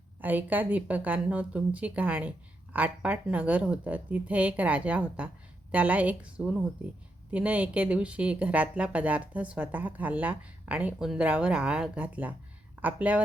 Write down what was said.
ऐका दीपकांनो तुमची कहाणी. आटपाट नगर होतं. तिथे एक राजा होता. त्याला एक सून होती. तिनं एके दिवशी घरातला पदार्थ स्वतः खाल्ला आणि उंदरावर आळ घातला. आपल्यावर.